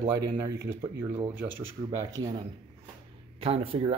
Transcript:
Light in there, you can just put your little adjuster screw back in and kind of figure out.